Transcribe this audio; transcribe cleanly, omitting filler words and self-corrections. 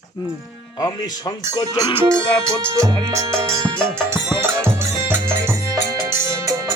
আমি শঙ্খ চক্র গদা পদ্মধারী।